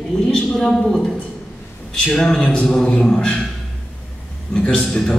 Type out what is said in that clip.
Лишь бы работать. Вчера меня вызывал Ермаш. Мне кажется, для того,